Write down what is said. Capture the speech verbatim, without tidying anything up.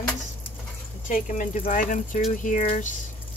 Take them and divide them through here.